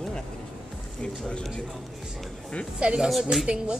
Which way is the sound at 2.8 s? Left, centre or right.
Right.